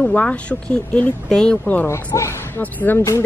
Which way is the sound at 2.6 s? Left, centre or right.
Left.